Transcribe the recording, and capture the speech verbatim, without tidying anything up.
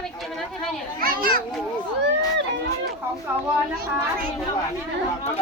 ของสวนะคะ